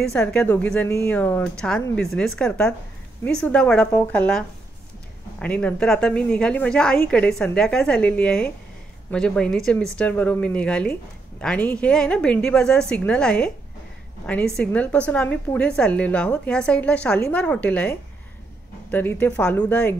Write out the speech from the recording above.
सारख्या दोघीजणी छान बिझनेस करतात. मी सुद्धा वडापाव खाल्ला आणि नंतर आता मी निघाली माझ्या आईकडे. संध्याकाळ झालेली आहे. माझ्या बहिणीचे मिस्टर बरोबर मी निघाली. आणि हे आहे ना भेंडी बाजार सिग्नल आहे आणि सिग्नलपासून आम्ही पुढे चाललेलो आहोत. ह्या साईडला शालिमार हॉटेल आहे. तर इथे फालुदा.